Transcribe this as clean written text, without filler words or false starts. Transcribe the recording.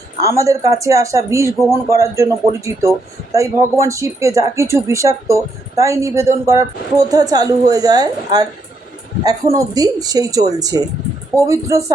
আমাদের কাছে আসা বিষ গ্রহণ করার জন্য পরিচিত। তাই ভগবান শিবকে যা কিছু বিষাক্ত তাই নিবেদন করার প্রথা চালু হয়ে যায়, আর এখন অবধি সেই চলছে। পবিত্র।